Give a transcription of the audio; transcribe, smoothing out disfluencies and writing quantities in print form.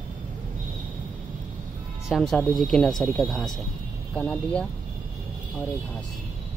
श्याम साधु जी की नर्सरी का घास है, कनाडिया और एक घास।